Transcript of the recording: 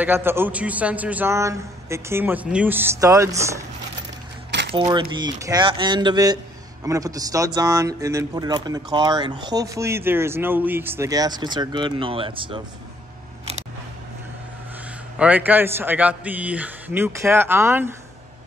I got the O2 sensors on. It came with new studs for the cat end of it. I'm gonna put the studs on and then put it up in the car, and hopefully there is no leaks. The gaskets are good and all that stuff. All right, guys, I got the new cat on.